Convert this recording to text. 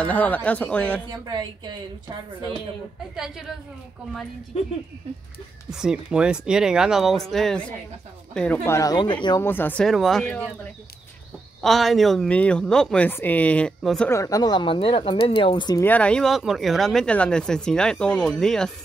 Dejar la casa, no llegar. Siempre hay que luchar, ¿verdad? Sí. Ahí está chulo su comalín chiquito. Sí, pues tiene ganas, va ustedes. Pero ¿para dónde? ¿Qué vamos a hacer, va? Sí, hombre. Ay, Dios mío. No, pues nosotros dando la manera también de auxiliar ahí, va, porque realmente la necesidad de todos los días.